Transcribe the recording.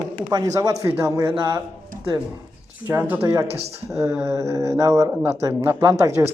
U pani załatwić, no mówię, na tym. Chciałem tutaj, jak jest na tym, na plantach, gdzie jest.